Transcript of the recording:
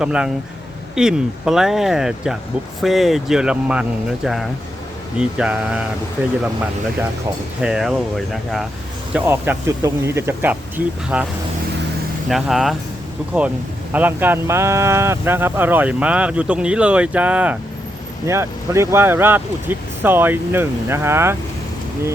กำลัง อิ่มแปร่จากบุฟเฟ่เยอรมันนะจ๊ะ นี่จ้าบุฟเฟ่เยอรมันนะจ๊ะของแท้เลยนะคะ จะออกจากจุดตรงนี้เดี๋ยวจะกลับที่พัก นะคะ ทุกคนอลังการมากนะครับ อร่อยมากอยู่ตรงนี้เลยจ้า เนี่ยเขาเรียกว่าราชอุทิศซอย1นะคะ นี่